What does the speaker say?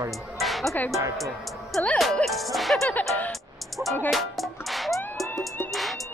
Okay. All right, cool. Hello. Okay.